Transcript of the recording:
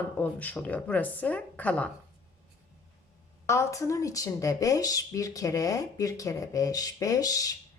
Olmuş oluyor. Burası kalan. 6'nın içinde 5, bir kere, bir kere 5, 5.